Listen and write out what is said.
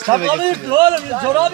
Şapkamı yırttın oğlum. Zor abi.